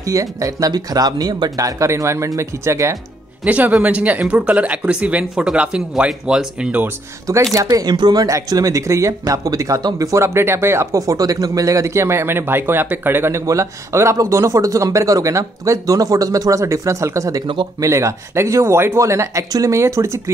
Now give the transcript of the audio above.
ही है, इतना भी खराब नहीं है, but darker environment में खींचा गया है। नेक्स्ट यहाँ पे मेंशन किया improve colour accuracy when photographing white walls indoors. तो गाइस यहाँ पे इंप्रूवमेंट एक्चुअली में दिख रही है, मैं आपको भी दिखाता हूँ। बिफोर अपडेट यहाँ पे आपको फोटो देखने को मिलेगा। देखिए मैंने भाई को यहाँ पे खड़े करने को बोला, अगर आप लोग दोनों फोटोज को कंपेयर करोगे ना तो गाइस दोनों फोटोज में थोड़ा सा डिफरेंस हल्का सा देखने को मिलेगा। लेकिन जो व्हाइट वॉल है ना एक्चुअली में ये थोड़ी सी